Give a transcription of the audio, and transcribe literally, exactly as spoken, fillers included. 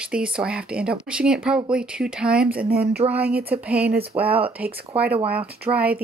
These, so I have to end up washing it probably two times and then drying it's a pain as well. It takes quite a while to dry.